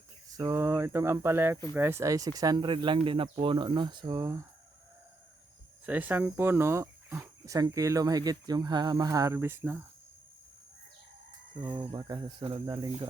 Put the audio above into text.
So itong ampalaya ko guys ay 600 lang din na puno, no. So sa isang puno, 1 kilo mahigit yung ma-harvest na. So baka sa sunod na linggo.